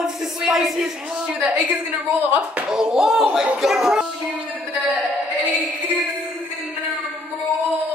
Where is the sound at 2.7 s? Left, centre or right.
Centre.